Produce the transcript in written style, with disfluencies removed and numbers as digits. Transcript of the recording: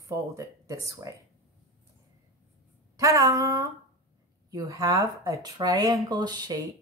Fold it this way. Ta-da! You have a triangle shape.